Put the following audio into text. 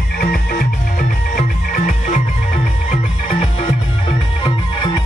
(no speech)